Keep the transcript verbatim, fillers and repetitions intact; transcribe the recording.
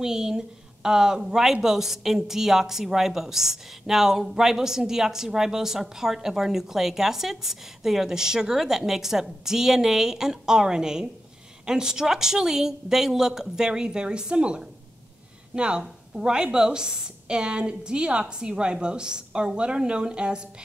Between uh, ribose and deoxyribose. Now, ribose and deoxyribose are part of our nucleic acids. They are the sugar that makes up D N A and R N A. And structurally, they look very, very similar. Now, ribose and deoxyribose are what are known as